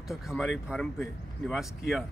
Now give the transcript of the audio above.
तक हमारे फार्म पे निवास किया।